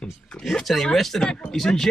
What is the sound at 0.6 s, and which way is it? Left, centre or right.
Speech, centre.